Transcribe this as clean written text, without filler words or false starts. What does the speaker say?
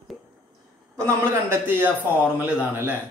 ഇപ്പൊ നമ്മൾ കണ്ടെത്തിയ ഫോർമുല ഇതാണ് അല്ലേ?